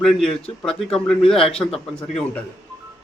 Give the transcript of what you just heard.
Complaint చేయొచ్చు. ప్రతి complaint మీద యాక్షన్ తప్పనిసరిగా ఉంటుంది.